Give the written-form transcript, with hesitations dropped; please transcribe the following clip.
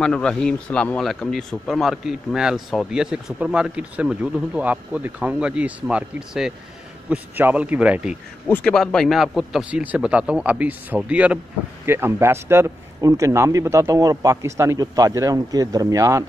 रहीम, सलाम अलैकुम जी। Super market मैं अल सऊदीया से एक सुपर मार्केट से मौजूद हूँ, तो आपको दिखाऊंगा जी इस मार्केट से कुछ चावल की वैरायटी। उसके बाद भाई मैं आपको तफसील से बताता हूँ अभी सऊदी अरब के एम्बेसडर, उनके नाम भी बताता हूँ और पाकिस्तानी जो ताजर हैं उनके दरमियान।